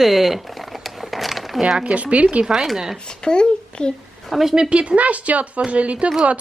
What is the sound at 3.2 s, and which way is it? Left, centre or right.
Speech, left.